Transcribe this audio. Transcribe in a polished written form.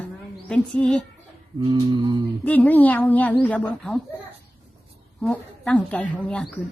เป็นสี่ อืม ดิ้นอยู่แงวแงวอยู่อย่าเบิ่งเอา หูตั้งใจหูเมียขึ้น